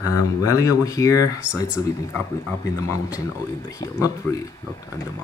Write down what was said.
Valley over here, so it's a bit up in the mountain or in the hill. Not really, not in the mountain.